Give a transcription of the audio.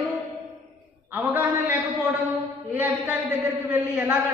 అవగాహన లేకపోవడము, ఏ అధికారి దగ్గరికి వెళ్ళి ఎలాగ.